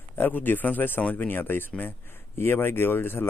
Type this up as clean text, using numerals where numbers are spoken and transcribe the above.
यार कुछ डिफरेंस भाई समझ में नहीं आता इसमें। ये भाई ग्रेवल जैसा।